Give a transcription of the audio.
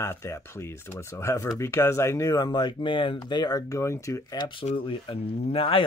Not that pleased whatsoever, because I knew, I'm like, man, they are going to absolutely annihilate.